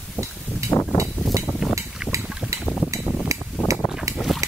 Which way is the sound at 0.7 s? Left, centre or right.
Left.